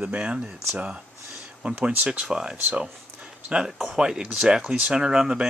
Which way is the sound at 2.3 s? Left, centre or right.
Centre.